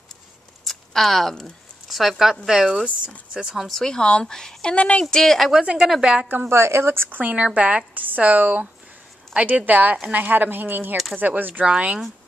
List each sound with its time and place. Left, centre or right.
0.7 s a woman's voice: centre
3.6 s speech: centre
5.1 s a woman's voice: centre
5.6 s a woman's voice: centre
6.5 s speech: right
7.2 s speech: right
11.6 s speech: centre